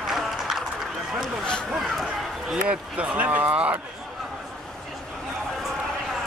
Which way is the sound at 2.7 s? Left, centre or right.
Centre.